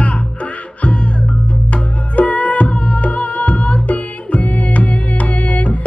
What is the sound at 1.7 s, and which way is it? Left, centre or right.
Music, left.